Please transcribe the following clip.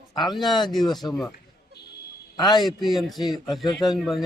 આવનારા દિવસોમાં આ એપીએમસી અદ્યતન બને.